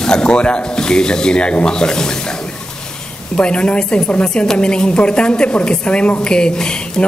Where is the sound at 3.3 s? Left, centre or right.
Left.